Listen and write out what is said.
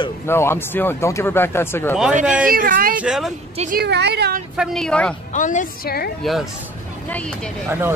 No, I'm stealing. Don't give her back that cigarette. My name is Magellan. Did you ride on from New York on this chair? Yes. No, you didn't. I know.